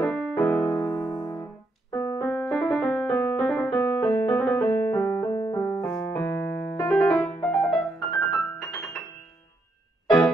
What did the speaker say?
(no speech)